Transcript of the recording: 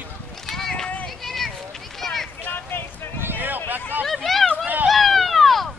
Back up.